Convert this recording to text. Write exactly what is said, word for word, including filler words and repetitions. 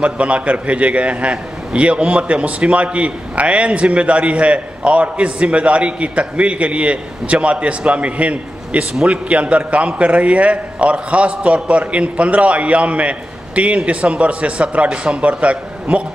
बनाकर भेजे गए हैं। ये उम्मत मुस्लिमा की ऐन ज़िम्मेदारी है और इस ज़िम्मेदारी की तकमील के लिए जमात इस्लामी हिंद इस मुल्क के अंदर काम कर रही है और ख़ास तौर पर इन पंद्रह अय्याम में तीन दिसंबर से सत्रह दिसंबर तक। मुख्तलिफ़।